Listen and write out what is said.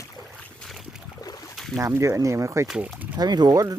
น้ำเยอะนี่ไม่ค่อยถูก ถ้าไม่ถูกก็